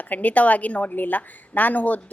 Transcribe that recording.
ಖಂಡಿತವಾಗಿ ನೋಡಲಿಲ್ಲ. ನಾನು ಹೋದ್ದು.